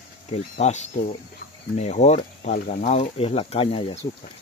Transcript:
Que el pasto mejor para el ganado es la caña de azúcar.